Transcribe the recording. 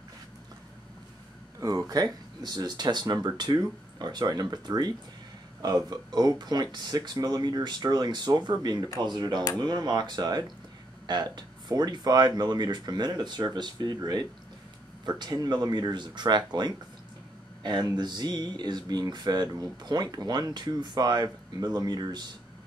Okay, this is test number 3, of 0.6 millimeter sterling silver being deposited on aluminum oxide at 45 millimeters per minute of surface feed rate for 10 millimeters of track length, and the Z is being fed 0.125 millimeters.